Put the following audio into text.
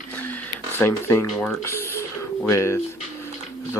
Same thing works with the